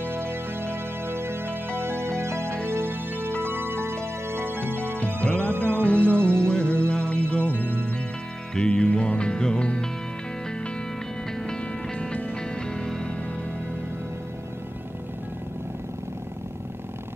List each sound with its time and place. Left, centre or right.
0.1 s music: right
4.0 s music: right
4.9 s music: left
12.0 s music: left